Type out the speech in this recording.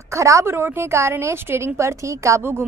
ખરાબ રોડને કારણે સ્ટીયરિંગ પરથી કાબુ.